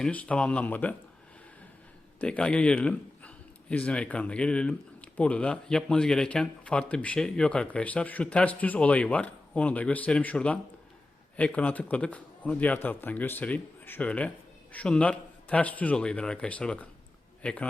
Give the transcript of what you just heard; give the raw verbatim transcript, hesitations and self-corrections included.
Henüz tamamlanmadı. Tekrar geri gelelim. İzleme ekranına gelelim. Burada da yapmanız gereken farklı bir şey yok arkadaşlar. Şu ters düz olayı var. Onu da göstereyim şuradan. Ekrana tıkladık. Onu diğer taraftan göstereyim. Şöyle. Şunlar ters düz olayıdır arkadaşlar. Bakın. Ekrana